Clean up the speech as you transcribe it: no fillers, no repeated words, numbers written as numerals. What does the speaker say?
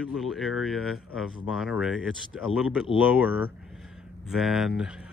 Little area of Monterey. It's a little bit lower than